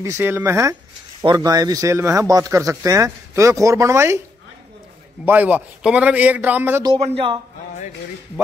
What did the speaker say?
भी सेल में है और गाय भी सेल में है, बात कर सकते हैं। तो ये खोर बनवाई भाई वाह, तो मतलब एक ड्राम में से दो बन जा।